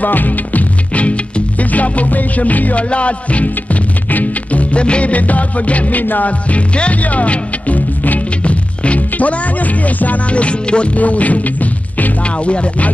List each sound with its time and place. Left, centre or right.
0.0 s music: left
1.6 s music: left
2.9 s music: left
4.1 s music: left
5.1 s music: left
6.5 s music: left
8.5 s music: left
10.3 s music: left
11.0 s speech: left
12.4 s music: left